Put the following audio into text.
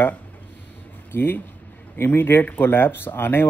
कि immediate collapse आने।